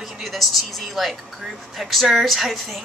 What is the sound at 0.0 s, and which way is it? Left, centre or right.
A woman's voice, centre.